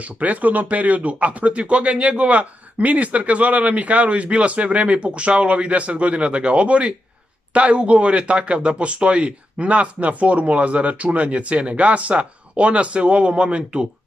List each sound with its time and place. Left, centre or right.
0.0 s speech: right